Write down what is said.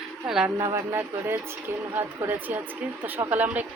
রান্না বান্না করে চিকেন ভাত করেছি আজকে। তো সকালে আমরা একটু